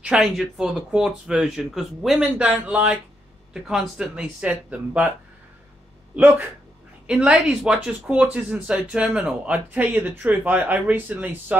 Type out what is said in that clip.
Change it for the quartz version, because women don't like to constantly set them. But look, in ladies' watches, quartz isn't so terminal. I tell you the truth, I recently